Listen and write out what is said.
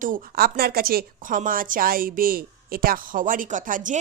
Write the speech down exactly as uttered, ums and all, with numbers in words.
আপনার কাছে ক্ষমা চাইবে, এটা হওয়ারই কথা। যে।